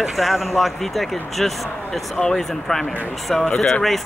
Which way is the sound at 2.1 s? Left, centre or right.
Centre.